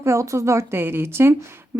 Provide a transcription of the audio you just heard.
Ve 34 değeri için.